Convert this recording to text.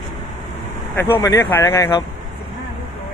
ไอ้พวกมันนี้ขายยังไงครับ 15 ลูกร้อย